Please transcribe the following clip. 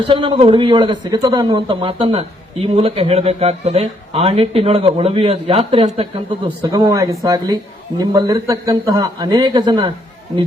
ನಮಗೆ ಉಳವಿಯೊಳಗ ಸಿಗುತ್ತದ ಅನ್ನುವಂತ ಮಾತನ್ನ ಈ ಮೂಲಕ ಹೇಳಬೇಕಾಗ್ತದೆ. ಆ ನಿಟ್ಟಿನೊಳಗ ಉಳವಿಯ ಯಾತ್ರೆ ಅಂತಕ್ಕಂಥದ್ದು ಸುಗಮವಾಗಿ ಸಾಗಲಿ. ನಿಮ್ಮಲ್ಲಿರ್ತಕ್ಕಂತಹ ಅನೇಕ ಜನ.